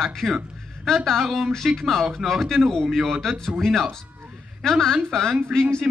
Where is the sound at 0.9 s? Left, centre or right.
Centre.